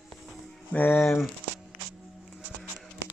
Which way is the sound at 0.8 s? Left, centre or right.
Left.